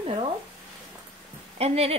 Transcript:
Middle. And then it